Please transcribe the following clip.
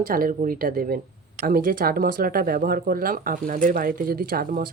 চালের গুঁড়িটা দেবেন। আমি যে চাট মশলাটা ব্যবহার করলাম, আপনাদের বাড়িতে যদি চাট মশলা